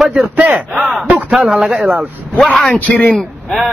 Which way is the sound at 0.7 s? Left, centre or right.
Centre.